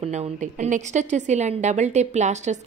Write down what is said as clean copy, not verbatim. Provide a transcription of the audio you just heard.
ఉంటాయి. And next వచ్చేసి ఇలాంటి double tape plasters.